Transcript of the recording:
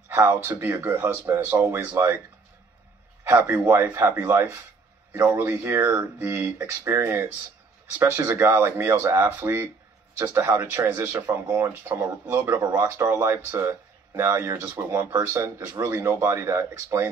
How to be a good husband. It's always like happy wife, happy life. You don't really hear the experience, especially as a guy like me, I was an athlete, just to how to transition from going from a little bit of a rock star life to now you're just with one person. There's really nobody that explains.